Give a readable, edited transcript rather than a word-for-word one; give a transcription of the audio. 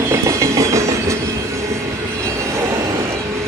(no speech)